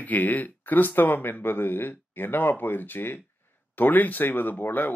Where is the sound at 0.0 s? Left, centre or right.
Left.